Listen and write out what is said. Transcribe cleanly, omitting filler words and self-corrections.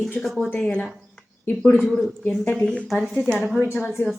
తీర్చకపోతే ఎలా? ఇప్పుడు చూడు ఎంతటి పరిస్థితి అనుభవించవలసి.